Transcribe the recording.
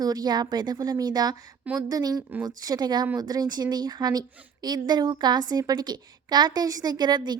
సూర్య పెదవుల మీద ముద్దుని ముచ్చటగా ముద్రించింది హనీ. ఇద్దరూ కాసేపటికి కాటేజ్ దగ్గర.